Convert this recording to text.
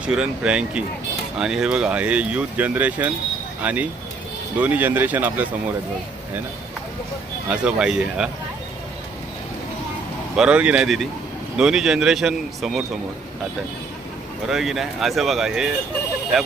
Manchurian Frankie. आणि हे बघा, हे यूथ जनरेशन आणि दोन्ही जनरेशन आपल्या समोर आहेत बघा, है ना? असं पाहिजे हा, बरोबर की नाही दीदी? दोन्ही जनरेशन समोर समोर खात आहे, बरोबर की नाही? असं बघा हे त्या.